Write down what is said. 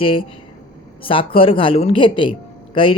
साखर घालून घेते. कैरी.